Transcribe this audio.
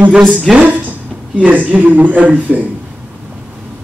This gift, he has given you everything.